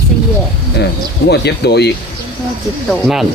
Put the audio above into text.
สี่ เออ งัวเจ็ดตัวอีก งัวเจ็ดตัว นั่น